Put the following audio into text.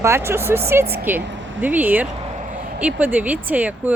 Бачу сусідський двір. І подивіться, яку